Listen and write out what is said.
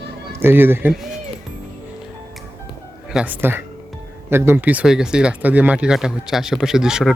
এই যে দেখেন রাস্তা একদম পিচ হয়ে গেছে, এই রাস্তা দিয়ে মাটি কাটা হচ্ছে। আশেপাশে দৃশ্যটা।